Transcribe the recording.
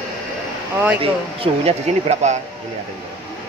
Jadi Oh, itu. Suhunya di sini berapa? Ini ada ini.